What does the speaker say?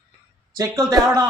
చెక్కులు తేవడం.